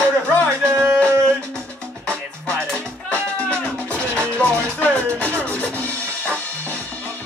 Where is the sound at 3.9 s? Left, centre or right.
Centre.